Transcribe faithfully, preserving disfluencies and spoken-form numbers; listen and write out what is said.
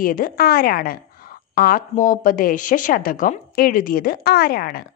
ആരാണ്? ആത്മോപദേശ ശതകം എഴുതിയത് ആരാണ്?